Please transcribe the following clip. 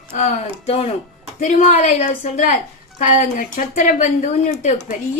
தோணும். திருமாலையில சொல்றார், சத்திரபந்துன்னுட்டு பெரிய